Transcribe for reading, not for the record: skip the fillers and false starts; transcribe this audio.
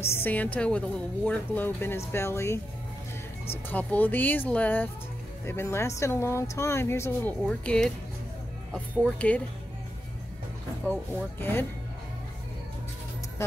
Santa with a little water globe in his belly. There's a couple of these left. They've been lasting a long time. Here's a little orchid, a forkid, faux orchid.